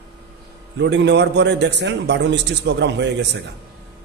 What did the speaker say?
Loading নেওয়ার পরে দেখছেন button stitch programme হয়ে গেছে গা।